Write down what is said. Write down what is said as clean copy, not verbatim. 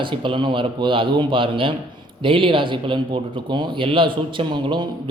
ராசி பலனும் வரப்போகுது, அதுவும் பாருங்கள். டெய்லி ராசி பலன் போட்டுட்ருக்கோம். எல்லா சூட்சமங்களும்.